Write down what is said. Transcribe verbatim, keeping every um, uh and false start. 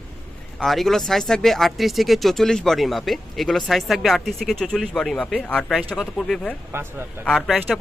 আর এগুলো সাইজ থাকবে আটত্রিশ থেকে চৌচল্লিশ বডির মাপে। এগুলো সাইজ থাকবে আটত্রিশ থেকে চৌচল্লিশ বডির মাপে। আর প্রাইসটা কত পড়বে ভাইয়া? পাঁচ হাজার টাকা। আর প্রাইসটা।